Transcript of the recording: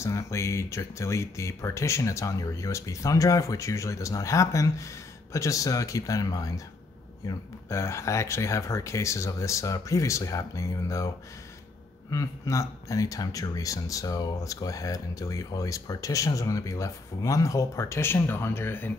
Accidentally delete the partition that's on your USB thumb drive, which usually does not happen, but just keep that in mind. You know, I actually have heard cases of this previously happening, even though not anytime too recent. So let's go ahead and delete all these partitions. I'm going to be left with one whole partition, the